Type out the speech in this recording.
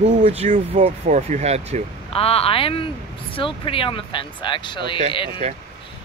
Who would you vote for if you had to? I'm still pretty on the fence, actually. Okay.